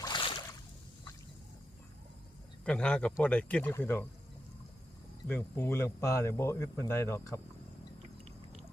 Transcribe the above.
กันหากับพ่อได้กินอยู่พี่น้อง เรื่องปูเรื่องปลาเนี่ยบ่อึดปานใดดอกครับ